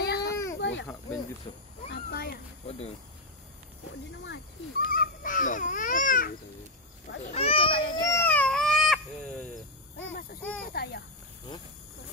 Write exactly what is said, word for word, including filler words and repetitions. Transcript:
Wahab bin Yusuf. Apa ya? Waduh. Oh, dia nak mati. Nah, apa dia? Masuk syurga tak ayah dia? Ya, ya, ya. Ayah masuk syurga tak ayah? Hmm?